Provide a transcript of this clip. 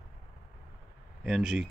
NG.